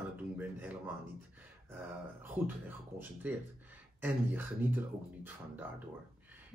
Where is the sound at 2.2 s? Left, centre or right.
Centre.